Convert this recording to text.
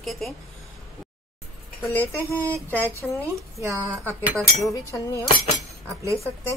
के थे। तो लेते हैं एक चाय छन्नी, या आपके पास जो भी छन्नी हो आप ले सकते।